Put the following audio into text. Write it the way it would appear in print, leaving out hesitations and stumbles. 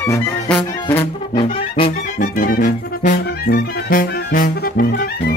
(no speech)